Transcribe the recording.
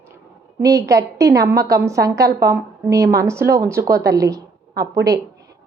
నీ గట్టి నమ్మకం, సంకల్పం నీ మనసులో ఉంచుకో తల్లి. అప్పుడే.